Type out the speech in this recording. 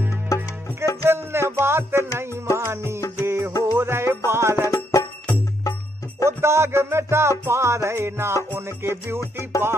कि जिनने बात नहीं मानी बे हो रहे वायरल, वो दाग मिटा पा रहे ना उनके ब्यूटी।